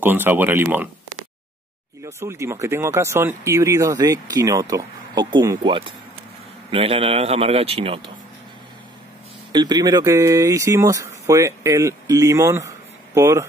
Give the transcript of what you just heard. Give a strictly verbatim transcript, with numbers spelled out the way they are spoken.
Con sabor a limón. Y los últimos que tengo acá son híbridos de Quinoto o Kumquat. No es la naranja amarga Chinotto. El primero que hicimos fue el limón por